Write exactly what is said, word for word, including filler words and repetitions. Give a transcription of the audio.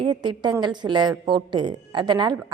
திட்டங்கள் சில போட்டு அதனால்.